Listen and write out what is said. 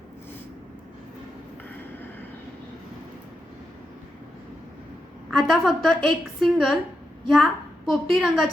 आता फक्त एक सिंगल ह्या पोपटी रंगाच्या.